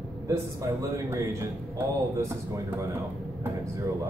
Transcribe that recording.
This is my limiting reagent. All of this is going to run out. I have zero left.